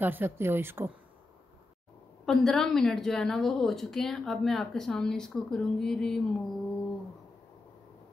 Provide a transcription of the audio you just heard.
कर सकते हो इसको। 15 मिनट जो है ना वो हो चुके हैं। अब मैं आपके सामने इसको करूँगी रिमूव।